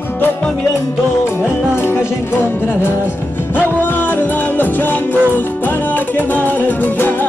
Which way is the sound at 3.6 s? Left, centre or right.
Left.